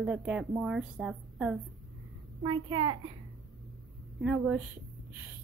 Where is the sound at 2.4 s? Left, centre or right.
Centre.